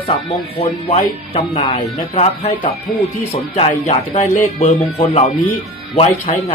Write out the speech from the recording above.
ศัพท์มงคลไว้จำหน่ายนะครับให้กับผู้ที่สนใจอยากจะได้เลขเบอร์มงคลเหล่านี้ไว้ใช้งาน